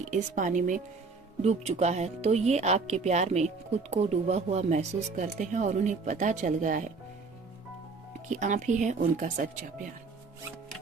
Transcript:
इस पानी में डूब चुका है। तो ये आपके प्यार में खुद को डूबा हुआ महसूस करते हैं और उन्हें पता चल गया है कि आप ही हैं उनका सच्चा प्यार।